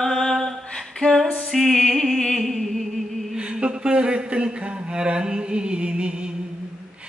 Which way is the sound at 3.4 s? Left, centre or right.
Right.